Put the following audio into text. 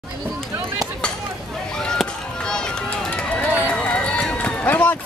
Hey, one.